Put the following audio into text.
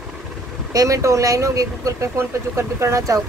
Payment online होगी, Google पे, phone पे जो कर भी करना चाहो।